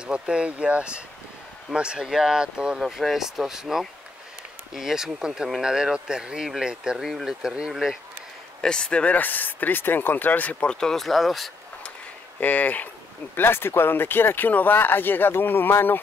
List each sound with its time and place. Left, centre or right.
0.0 s speech: centre
2.8 s speech: centre
7.0 s speech: centre
8.5 s speech: centre
10.8 s speech: centre
12.4 s speech: left
13.4 s speech: left